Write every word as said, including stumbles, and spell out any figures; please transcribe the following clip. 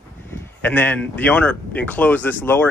And then the owner enclosed this lower